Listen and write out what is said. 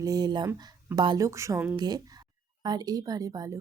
এলাম বালক সংঘে। আর এবারে বালক।